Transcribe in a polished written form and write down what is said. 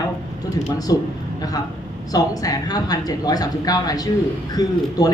วจนถึงวันศุกร์นะครับ 25,739 รายชื่อ คือตัว